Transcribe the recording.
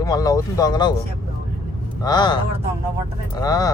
మళ్ళీ నవ్వుతుంది దొంగ నవ్వు.